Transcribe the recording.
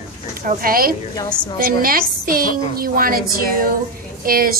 Okay? The next thing you want to do is